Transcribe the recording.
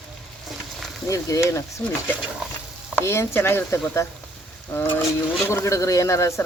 ನೀರು ಏನು ಸುಮ್ಮನೆ ಇಷ್ಟೇ. ಏನು ಚೆನ್ನಾಗಿರುತ್ತೆ ಗೊತ್ತಾ? ಈ ಹುಡುಗರು ಗಿಡುಗರು ಏನಾರ.